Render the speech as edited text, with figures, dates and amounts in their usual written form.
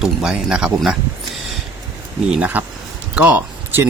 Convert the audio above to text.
ตุ่มไว้นะครับผมนะ นี่นะครับ ก็เช่น